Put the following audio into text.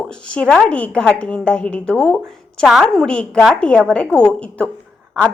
ಶಿರಾಡಿ ಘಾಟಿಯಿಂದ ಹಿಡಿದು ಚಾರ್ಮಾಡಿ ಘಾಟಿಯವರೆಗೂ ಇತ್ತು.